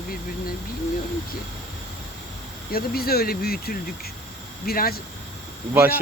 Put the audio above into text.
Birbirine bilmiyorum ki. Ya da biz öyle büyütüldük. Biraz. Vahşi.